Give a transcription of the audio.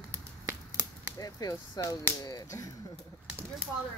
It feels so good. Your father.